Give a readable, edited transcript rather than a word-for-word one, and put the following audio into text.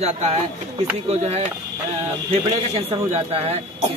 जाता है, किसी को जो है फेफड़े का कैंसर हो जाता है।